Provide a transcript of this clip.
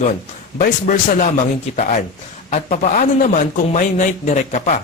Doon. Vice versa lamang yung kitaan. At papaano naman kung may night direct ka pa?